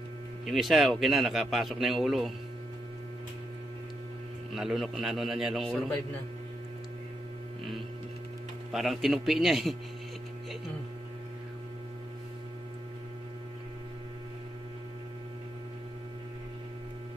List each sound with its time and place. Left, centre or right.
0.5 s a man's voice: centre
4.6 s a man's voice: centre
8.7 s a man's voice: centre